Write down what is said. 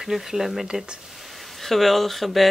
Knuffelen met dit geweldige bed.